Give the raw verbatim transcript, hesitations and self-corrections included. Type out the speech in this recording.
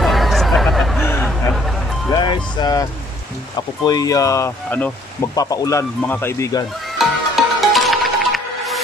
Guys, uh, ako po'y uh, ano, magpapaulan mga kaibigan.